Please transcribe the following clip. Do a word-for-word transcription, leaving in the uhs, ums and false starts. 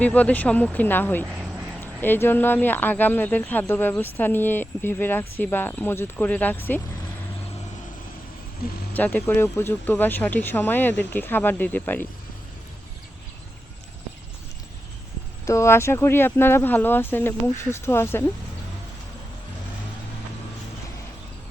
বিপদের সম্মুখীন না হই। এই জন্য আমি আগাম এদের খাদ্য ব্যবস্থা নিয়ে ভেবে রাখছি বা মজুত করে রাখছি, যাতে করে উপযুক্ত বা সঠিক সময়ে এদেরকে খাবার দিতে পারি। তো আশা করি আপনারা ভালো আছেন এবং সুস্থ আছেন।